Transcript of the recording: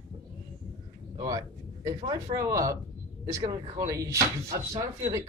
Alright, if I throw up, it's gonna call YouTube. I'm starting to feel a bit.